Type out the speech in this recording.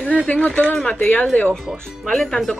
Donde tengo todo el material de ojos, ¿vale? Tanto